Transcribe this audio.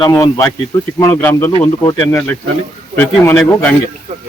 ಗ್ರಾಮ ಒಂದು ಬಾಕಿ ಇತ್ತು. ಚಿಕ್ಕಮಗಳೂರು ಗ್ರಾಮದಲ್ಲೂ 1 ಕೋಟಿ 12 ಲಕ್ಷದಲ್ಲಿ ಪ್ರತಿ ಮನೆಗೂ ಗಂಗೆ.